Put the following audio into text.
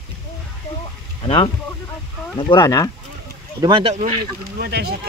Ano? Nag-uran, ha? Duman tayo sa